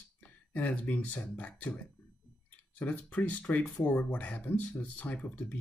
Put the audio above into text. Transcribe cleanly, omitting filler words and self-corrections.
And it's being sent back to it. So that's pretty straightforward what happens. That's type of the